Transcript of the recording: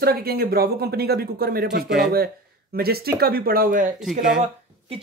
तरह के कहेंगे ब्रावो कंपनी का भी कुकर मेरे पास पड़ा हुआ है, मैजेस्टिक का भी पड़ा हुआ है। इसके अलावा।